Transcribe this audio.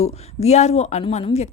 VRO అనుమానం వ్యక్తం.